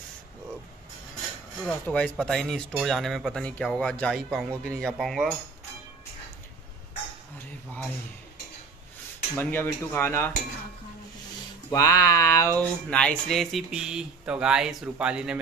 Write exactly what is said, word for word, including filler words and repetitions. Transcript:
तो दोस्तों गाइस पता ही नहीं स्टोर जाने में पता नहीं क्या होगा, जा ही पाऊंगा कि नहीं जा पाऊंगा। अरे भाई बन गया बिट्टू खाना, हाँ, खाना तो बन गया। Wow nice recipe. तो गाइस रूपाली ने।